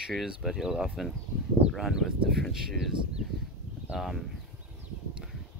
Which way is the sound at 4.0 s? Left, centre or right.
Centre.